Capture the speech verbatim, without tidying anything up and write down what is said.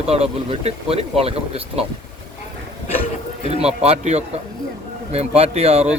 డబ్బులు పెట్టి కొని వాళ్ళకి ఇస్తున్నాం. ఇది మా పార్టీ యొక్క, మేము పార్టీ ఆ రోజు.